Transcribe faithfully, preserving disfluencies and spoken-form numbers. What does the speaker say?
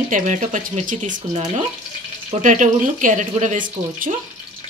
Tomato, పచ్చిమిర్చి తీసుకున్నాను. Potato కూడా క్యారెట్ కూడా వేసుకోవచ్చు.